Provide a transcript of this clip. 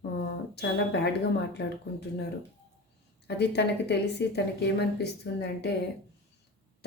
చాలా బ్యాడ్గా మాట్లాడుకుంటున్నారు. అది తనకి తెలిసి తనకి ఏమనిపిస్తుందంటే.